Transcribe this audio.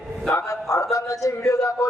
कागद फाडतानाचे व्हिडिओ दाखवले.